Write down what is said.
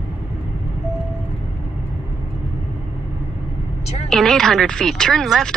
In 800 feet, turn left.